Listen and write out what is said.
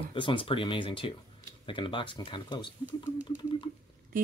This one's pretty amazing too. Like in the box can kind of close.